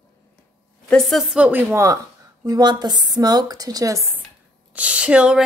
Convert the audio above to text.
This is what we want. We want the smoke to just chill right.